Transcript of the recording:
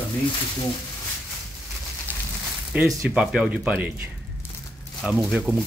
Com este papel de parede. Vamos ver como